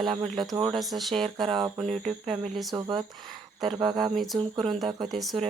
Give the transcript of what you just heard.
मला म्हटलं थोडंसं शेअर करावं आपण यूट्यूब फॅमिलीसोबत. तर बघा, मी झूम करून दाखवते सूर्य.